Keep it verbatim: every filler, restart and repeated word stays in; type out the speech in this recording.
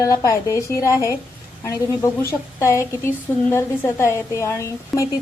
फायदेशीर आहे आणि तुम्ही बघू शकताय किती सुंदर दिसत आहे ते. आणि मेथी.